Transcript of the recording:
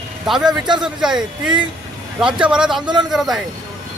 डाव्या विचारसरणीची आहे, ती राज्यभरात आंदोलन करत आहे.